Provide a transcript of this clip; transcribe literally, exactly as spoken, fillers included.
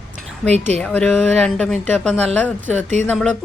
Wait ചെയ്യുക ഒരു രണ്ട് മിനിറ്റ്. അപ്പം നല്ല തീ നമ്മൾ.